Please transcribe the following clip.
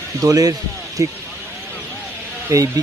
দোলের ঠিক এই।